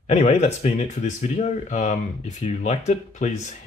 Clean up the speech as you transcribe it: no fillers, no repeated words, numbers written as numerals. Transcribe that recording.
Anyway, that's been it for this video. If you liked it, please